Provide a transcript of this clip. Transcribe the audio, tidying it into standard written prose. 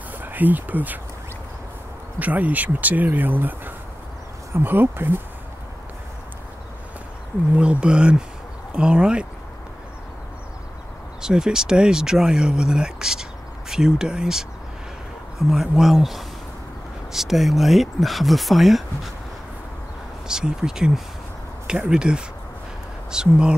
A heap of dryish material that I'm hoping will burn alright. So if it stays dry over the next few days, I might well stay late and have a fire, see if we can get rid of some more.